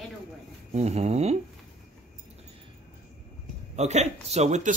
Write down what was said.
Mm-hmm. Okay, so with this